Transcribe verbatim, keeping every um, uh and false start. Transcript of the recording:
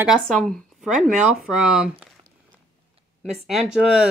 I got some friend mail from Miss Angela.